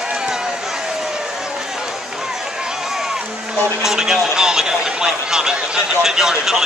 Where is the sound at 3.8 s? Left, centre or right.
Centre.